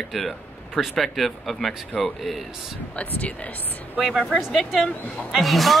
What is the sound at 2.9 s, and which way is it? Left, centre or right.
Speech, left.